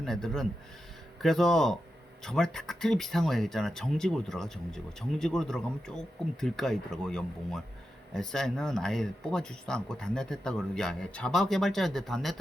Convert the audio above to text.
애들은 그래서 저번에 테크트리 비슷한 거 얘기했잖아. 정직으로 들어가, 정직으로. 정직으로 들어가면 조금 덜 까이더라고, 연봉을. SI는 아예 뽑아주지도 않고 .NET 했다 그러고, 야, 자바 개발자인데 .NET.